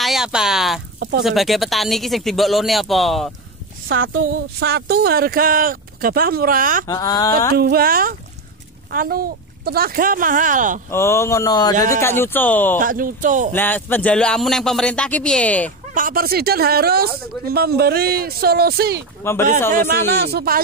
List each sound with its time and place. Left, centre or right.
0.0 s speech: centre
3.9 s speech: right
6.9 s speech: centre
7.5 s speech: right
10.9 s speech: centre
12.7 s speech: right
13.5 s speech: centre
15.9 s speech: right